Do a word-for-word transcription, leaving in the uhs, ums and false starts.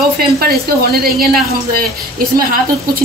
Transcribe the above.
Low flame पर इसको होने देंगे ना हम, इसमें हाथ कुछ।